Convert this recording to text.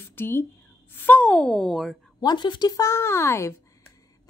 154, 155.